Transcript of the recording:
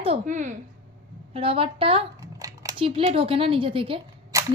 তো? রাবারটা চিপলে ঢোকে না নিজে থেকে।